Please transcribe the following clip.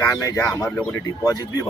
काम है, जहाँ हमारे लोगों ने डिपॉजिट भी।